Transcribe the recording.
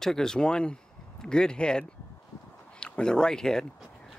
Took his one good head, or the right head,